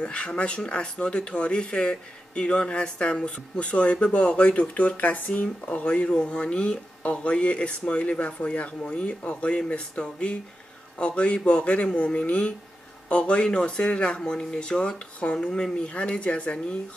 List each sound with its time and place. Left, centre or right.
0.0 s speech: left